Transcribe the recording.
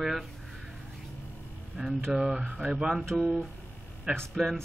And I want to explain